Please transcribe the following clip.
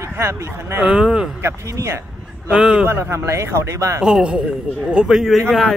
อีก 5 ปีข้างหน้า เออ กับที่เนี่ยเราคิดว่าเราทำอะไรให้เขาได้บ้าง โอ้โหไม่ง่าย.